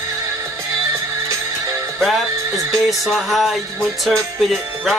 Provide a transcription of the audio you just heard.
Rap is based on how you interpret it.